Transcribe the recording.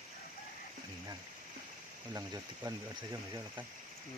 Nah. Ulang jo tipan biar saja masih kan.